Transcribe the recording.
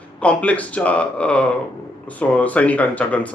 कॉम्प्लेक्सच्या सैनिकांच्या गन्स.